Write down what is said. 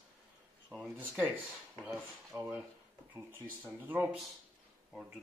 So in this case, we have our 2-3 stranded ropes, or the